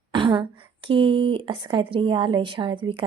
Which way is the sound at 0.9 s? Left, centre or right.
Right.